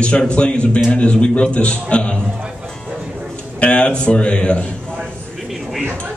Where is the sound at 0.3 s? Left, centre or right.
Left.